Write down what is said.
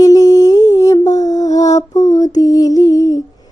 বাপ দিলি।